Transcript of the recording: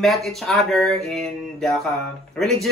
Met each other in the religious.